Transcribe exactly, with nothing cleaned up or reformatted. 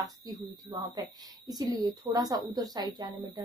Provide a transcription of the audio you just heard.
की हुई थी वहाँ पे, इसीलिए थोड़ा सा उधर साइड जाने में डर।